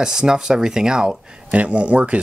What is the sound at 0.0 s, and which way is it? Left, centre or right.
Speech, centre.